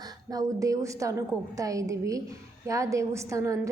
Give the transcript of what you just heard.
ನಾವು ದೇವಸ್ಥಾನಕ್ಕೆ ಹೋಗ್ತಾ ಇದ್ದೀವಿ. ಯಾವ ದೇವಸ್ಥಾನ ಅಂದರೆ.